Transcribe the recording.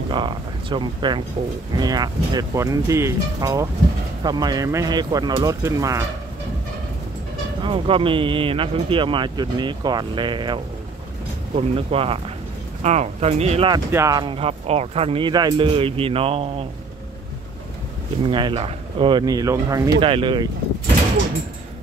ก็ชมแปลงปลูกเนี่ยเหตุผลที่เขา ทำไมไม่ให้คนเอารถขึ้นมา เอ้าก็มีนักท่องเที่ยวมาจุดนี้ก่อนแล้ว ผมนึกว่า อ้าวทางนี้ลาดยางครับออกทางนี้ได้เลยพี่น้อง เป็นไงล่ะนี่ลงทางนี้ได้เลย